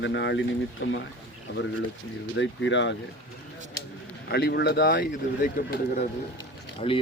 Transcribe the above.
இந்த நாளின் நிமித்தமாய் அவர்களுக்கு நீர் விதைப்பீராக. அழிவுள்ளதாய் இது விதைக்கப்படுகிறது. அழிய.